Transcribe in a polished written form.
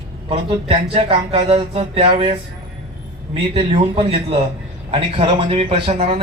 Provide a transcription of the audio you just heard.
परंतु त्यांच्या कामकाजाचं त्यावेळेस मी ते लिहून पण घेतलं आणि खरं म्हणजे मी प्रशांत.